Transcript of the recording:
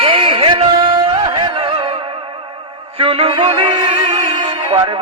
এই hello hello চুলুমুলি।